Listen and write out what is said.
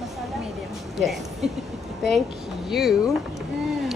Medium. Yes. Thank you.